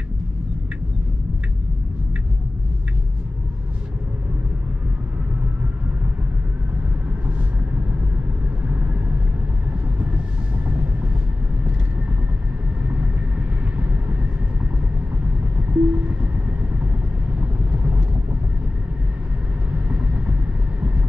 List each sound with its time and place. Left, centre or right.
15.7 s vehicle: right
19.9 s vehicle: right